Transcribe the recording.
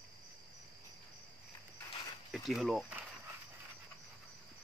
এটি হলো।